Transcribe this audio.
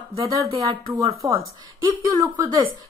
Whether they are true or false. If you look for this,